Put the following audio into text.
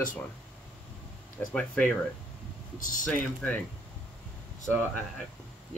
This one. That's my favorite. It's the same thing. So, I